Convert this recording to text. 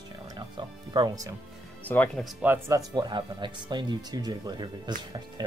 Channel right now, so you probably won't see them. So I can explain. That's what happened. I explained to you two Jayblader videos right there.